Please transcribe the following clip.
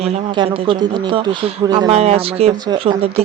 নিলাম কেন প্রতিদিন একটু এসে ঘুরে আমার আজকে সন্ধ্যার দিকে।